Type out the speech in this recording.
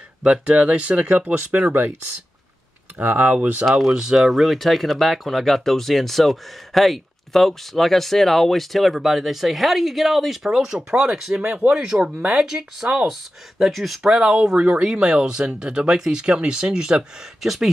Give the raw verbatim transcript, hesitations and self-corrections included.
But uh, they sent a couple of spinnerbaits. Uh, I was I was uh, really taken aback when I got those in. So, hey, folks, like I said, I always tell everybody, they say, how do you get all these promotional products in, man? What is your magic sauce that you spread all over your emails and to, to make these companies send you stuff? Just be